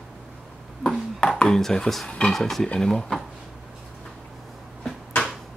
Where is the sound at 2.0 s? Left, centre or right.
Centre.